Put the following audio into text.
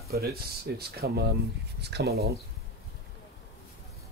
But it's come along.